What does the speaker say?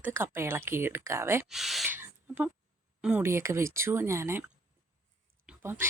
കപ്പ ഇളക്കി എടുക്കാവേ. അപ്പം മൂടിയൊക്കെ വെച്ചു ഞാൻ. അപ്പം.